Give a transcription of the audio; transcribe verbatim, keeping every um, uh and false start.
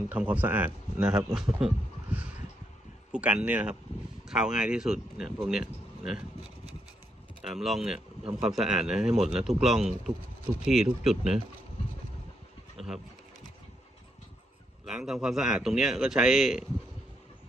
ทำความสะอาดนะครับ ผู้กันเนี่ยครับเข้าง่ายที่สุดเนี่ยพวกเนี้ยนะ ตามร่องเนี่ยทำความสะอาดนะให้หมดนะทุกร่องทุกทุกที่ทุกจุดนะ นะครับ ล้างทำความสะอาดตรงเนี้ยก็ใช้